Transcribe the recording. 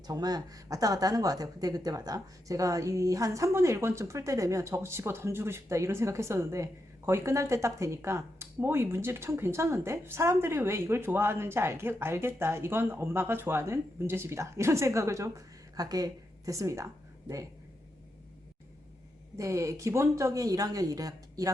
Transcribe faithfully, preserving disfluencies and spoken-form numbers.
정말 왔다 갔다 하는 것 같아요. 그때그때마다. 제가 이 한 삼분의 일 권쯤 풀 때 되면 저거 집어 던지고 싶다 이런 생각했었는데 거의 끝날 때 딱 되니까 뭐 이 문제집 참 괜찮은데 사람들이 왜 이걸 좋아하는지 알겠, 알겠다. 이건 엄마가 좋아하는 문제집이다. 이런 생각을 좀 갖게 됐습니다. 네. 네, 기본적인 일 학년 일 학,